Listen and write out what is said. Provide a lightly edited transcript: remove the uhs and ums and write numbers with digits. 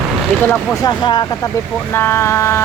Dito lang po siya sa katabi po na.